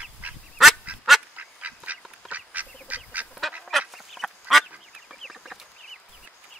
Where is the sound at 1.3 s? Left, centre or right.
Right.